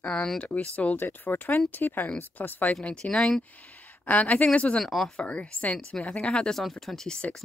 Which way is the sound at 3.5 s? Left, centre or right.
Left.